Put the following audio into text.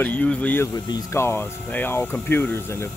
It usually is with these cars. They all computers, and if